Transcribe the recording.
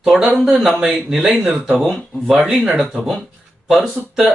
தொடர்ந்து நம்மை நிலைநிறுத்தவும் வழி நடத்தவும் பரிசுத்த